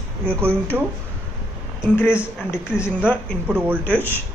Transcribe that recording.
We are going to increase and decreasing the input voltage.